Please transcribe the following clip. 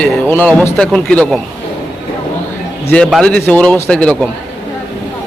ওনার অবস্থা এখন কীরকম? যে বাড়ি দিছে ওর অবস্থা কীরকম?